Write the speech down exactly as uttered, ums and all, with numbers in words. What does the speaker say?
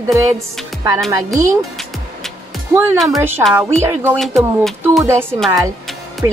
Hundreds para maging whole number siya, we are going to move to decimal.